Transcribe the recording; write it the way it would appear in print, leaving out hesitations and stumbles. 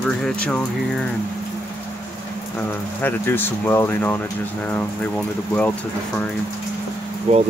Hitch on here, and had to do some welding on it just now. They wanted to weld to the frame. Weld.